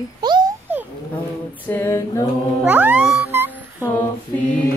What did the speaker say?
Ou te nofo.